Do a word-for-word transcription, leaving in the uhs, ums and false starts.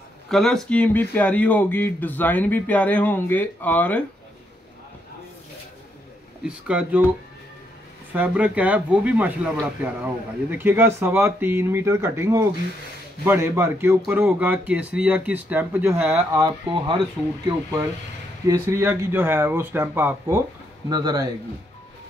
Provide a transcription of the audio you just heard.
Colour scheme भी प्यारी होगी, डिज़ाइन भी प्यारे होंगे और इसका जो फैब्रिक है वो भी माशाल्लाह बड़ा प्यारा होगा। ये देखिएगा, सवा तीन मीटर कटिंग होगी, बड़े भर के ऊपर होगा। केसरिया की स्टैंप जो है आपको हर सूट के ऊपर केसरिया की जो है वो स्टैंप आपको नजर आएगी।